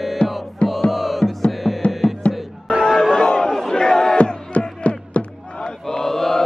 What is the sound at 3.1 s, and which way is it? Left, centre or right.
Chatter, left.